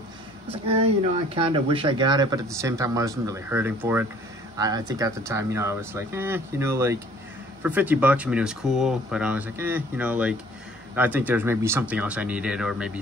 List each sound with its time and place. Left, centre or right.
0.5 s speech: right; by 13.0 s centre